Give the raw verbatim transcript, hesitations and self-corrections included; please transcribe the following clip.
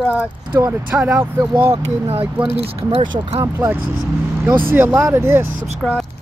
Doing a tight outfit walk in like one of these commercial complexes. You'll see a lot of this. Subscribe.